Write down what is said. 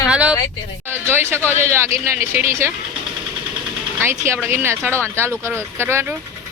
હાલો, જોઈ શકો છો, આ ગિરનારની સીડી છે. અહીંથી આપણે ગિરનાર ચડવાનું ચાલુ કરવાનું.